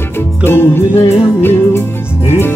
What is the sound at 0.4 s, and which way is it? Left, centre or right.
Music, left.